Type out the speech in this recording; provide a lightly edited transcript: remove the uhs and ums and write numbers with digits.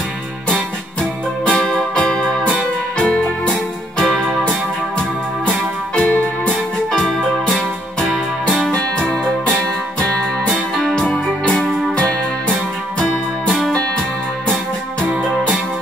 (no speech)